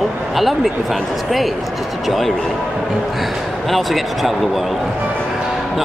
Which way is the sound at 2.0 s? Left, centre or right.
Centre.